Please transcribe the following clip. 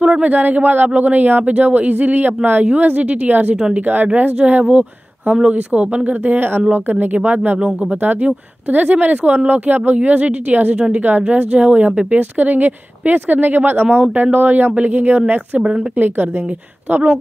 Wallet में जाने के बाद आप लोगों ने यहाँ पे जो है वो ईजिली अपना USDT TRC20 का एड्रेस जो है वो हम लोग इसको ओपन करते हैं। अनलॉक करने के बाद मैं आप लोगों को बताती हूँ। तो जैसे मैंने इसको अनलॉक किया, आप लोग USDT TRC20 का एड्रेस जो है वो यहाँ पे पेस्ट करेंगे। पेस्ट करने के बाद अमाउंट $10 यहाँ पे लिखेंगे और नेक्स्ट के बटन पे क्लिक कर देंगे। तो आप लोगों